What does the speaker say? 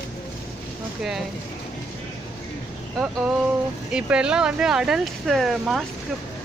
Okay. ஓ, இப்போ எல்லாம் வந்து அடல்ட்ஸ் மாஸ்க்.